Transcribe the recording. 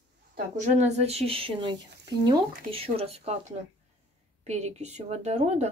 Так, уже на зачищенный пенек еще раз капну перекисью водорода.